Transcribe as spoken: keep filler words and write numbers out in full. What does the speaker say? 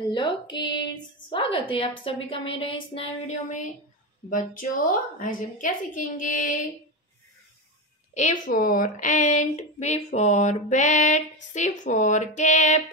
Hello kids, स्वागत है आप सभी का मेरे इस नए वीडियो में। बच्चों, आज हम क्या सीखेंगे? A for ant, B for bat, C for cap.